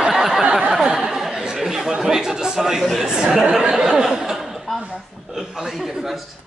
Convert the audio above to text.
There's only one way to decide this. I'll let you go first.